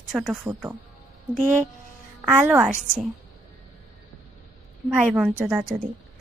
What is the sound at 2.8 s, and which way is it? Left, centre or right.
Speech, right.